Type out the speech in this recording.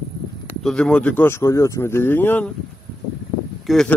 Το Δημοτικό Σχολείο της Μυτιληνιών και ο.